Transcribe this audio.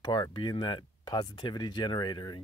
Part, being that positivity generator and